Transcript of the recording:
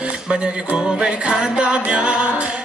만약에 고백한다면.